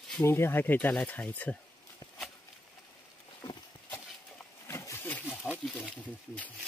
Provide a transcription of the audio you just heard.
明天还可以再来采一次。好几种这个树。